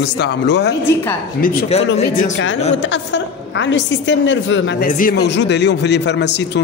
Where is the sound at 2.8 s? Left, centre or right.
Left.